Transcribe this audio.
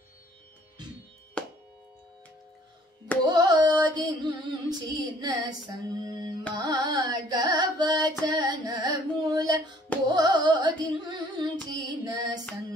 బోధించిన సన్మార్గవచనముల బోధించిన.